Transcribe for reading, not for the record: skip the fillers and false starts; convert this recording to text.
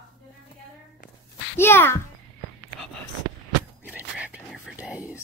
Yeah. Help us. We've been trapped in here for days.